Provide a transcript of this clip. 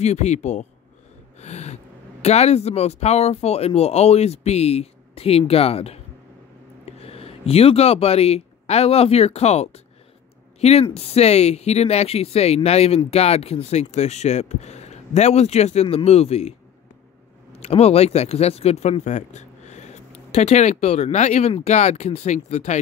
You people. God is the most powerful and will always be Team God. You go, buddy. I love your cult. He didn't actually say, not even God can sink this ship. That was just in the movie. I'm gonna like that, because that's a good fun fact. Titanic Builder. Not even God can sink the Titanic.